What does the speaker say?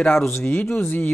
Os vídeos e